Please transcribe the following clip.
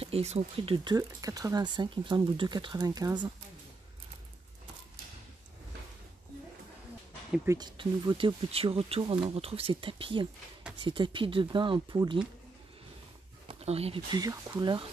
Et ils sont au prix de 2,85 il me semble, ou 2,95. Et petite nouveauté au petit retour, on en retrouve ces tapis. Ces tapis de bain en poly. Alors il y avait plusieurs couleurs.